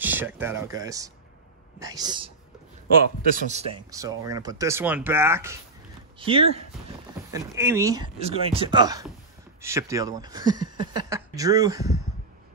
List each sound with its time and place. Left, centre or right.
0.0 s speech: centre
3.4 s speech: centre